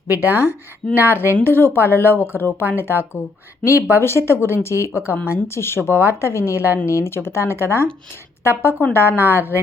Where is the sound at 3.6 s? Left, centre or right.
Right.